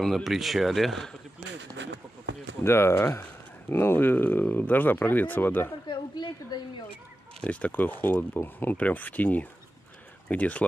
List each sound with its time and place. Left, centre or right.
0.0 s speech: centre
2.6 s speech: left
5.9 s a sound: left
7.4 s speech: left